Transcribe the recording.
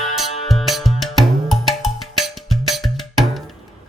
(no speech)